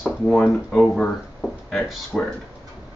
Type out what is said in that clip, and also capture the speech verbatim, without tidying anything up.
one over x squared.